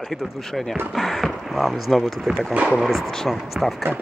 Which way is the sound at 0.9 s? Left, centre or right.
Centre.